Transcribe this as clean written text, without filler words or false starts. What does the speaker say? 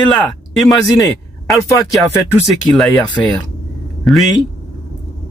Là, imaginez, Alpha qui a fait tout ce qu'il a eu à faire. Lui,